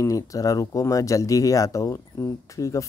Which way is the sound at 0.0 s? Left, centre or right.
Left.